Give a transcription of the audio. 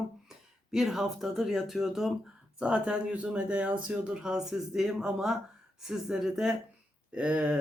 Bir haftadır yatıyordum. Zaten yüzüme de yansıyordur halsizliğim ama sizleri de